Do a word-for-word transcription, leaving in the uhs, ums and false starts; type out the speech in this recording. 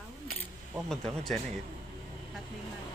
Oh, mendang jane nggih. empat puluh lima.